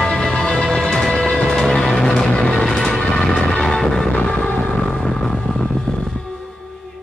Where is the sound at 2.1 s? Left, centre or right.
Left.